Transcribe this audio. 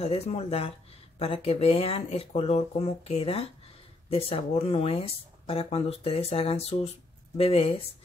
A desmoldar para que vean el color cómo queda de sabor nuez para cuando ustedes hagan sus bebés.